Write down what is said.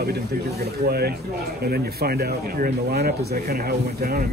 Probably didn't think you were going to play, and then you find out you're in the lineup. Is that kind of how it went down?